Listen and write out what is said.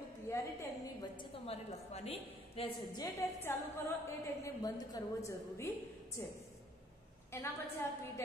પીઆરઈ ટેગની વચ્ચે તમારે લખવાની રહેશે. જે ટેગ ચાલુ કરો એ ટેગને બંધ કરવો જરૂરી છે. એના પછી આ પી.